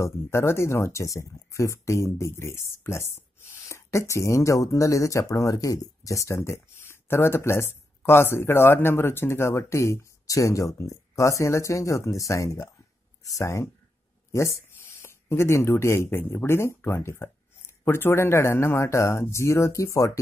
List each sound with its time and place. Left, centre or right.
0.0 s speech: left